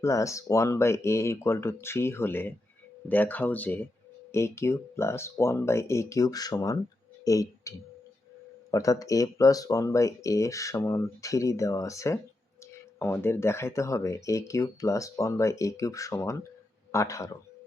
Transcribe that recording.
Plus one by a equal to three হলে দেখাও যে a cube plus one by a cube সমান 18। অর্থাৎ a plus one by a সমান three দেওয়া আছে, আমাদের দেখাইতে হবে a cube plus one by a cube সমান 18।